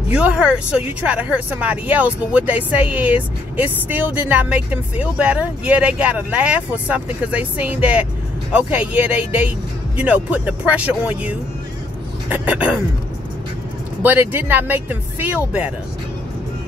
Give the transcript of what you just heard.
You're hurt, so you try to hurt somebody else. But what they say is, it still did not make them feel better. Yeah, they got a laugh or something because they seen that, okay, yeah, they you know, putting the pressure on you. But it did not make them feel better.